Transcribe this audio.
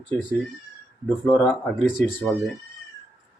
వచ్చేసి డుఫ్లోరా agri seeds వాళ్ళది.